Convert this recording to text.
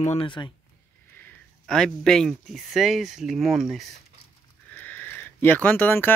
Limones hay. Hay 26 limones. ¿Y a cuánto dan cada?